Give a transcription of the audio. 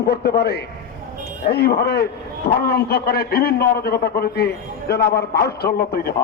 করতে পারে, এইভাবে ষড়যন্ত্র করে বিভিন্ন অরাজকতা করে দিয়ে যেন আবার বাৎসল্য তৈরি হয়।